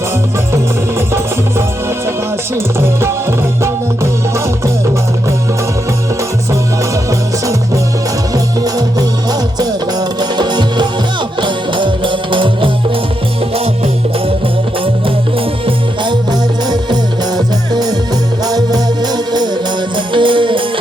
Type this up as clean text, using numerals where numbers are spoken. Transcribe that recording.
सोन्याचं बाशिंग लगीन देवाचं लागत, सोन्याचं बाशिंग लगीन देवाचं लागत. या पंढरपुरात, या पंढरपुरात काय वाजत गाजत, काय वाजत गाजत.